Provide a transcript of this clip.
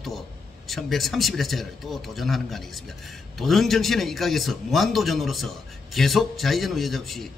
또 1130일차를 또 도전하는 거 아니겠습니까? 도전 정신에 입각해서 무한도전으로서 계속 좌회전 우회전 없이.